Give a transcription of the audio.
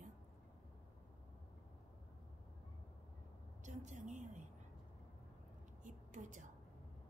짱짱해요, 얘는. 이쁘죠?